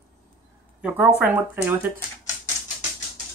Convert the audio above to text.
Your girlfriend would play with it.